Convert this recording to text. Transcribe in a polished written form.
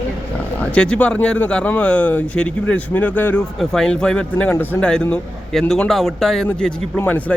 ചേച്ചി പറഞ്ഞായിരുന്നു, കാരണം ശരിക്കും രശ്മിനൊക്കെ ഒരു ഫൈനൽ ഫൈവ് എത്തുന്ന കണ്ടസ്റ്റന്റ് ആയിരുന്നു. എന്തുകൊണ്ട് ഔട്ടായെന്ന് ചേച്ചിക്ക് ഇപ്പോഴും മനസ്സിലായി.